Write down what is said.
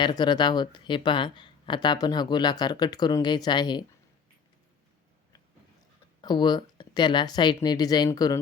तयार करत आहोत. हे पहा, आता आपण हा गोलाकार कट करून घ्यायचा आहे व त्याला साईडने डिझाईन करून.